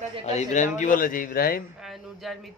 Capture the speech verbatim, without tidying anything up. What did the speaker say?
আর ইব্রাহিম কি বলেছে? ইব্রাহিম নুরজার।